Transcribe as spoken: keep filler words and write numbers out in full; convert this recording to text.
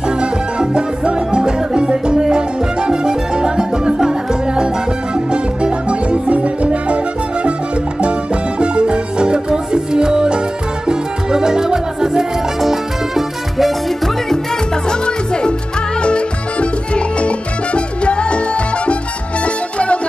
Yo soy mujer decente, era de pocas palabras, era muy insistente. Esa proposición no me la vuelvas a hacer, que si tú lo intentas, ¿cómo dice? Ay, sí, yo no puedo.